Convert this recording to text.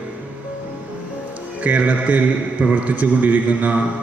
കേരളത്തിൽ പ്രവർത്തിച്ചു കൊണ്ടിരിക്കുന്ന.